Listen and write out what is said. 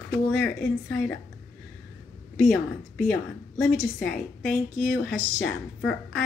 Cool air inside. Beyond, beyond. Let me just say, thank you, Hashem, for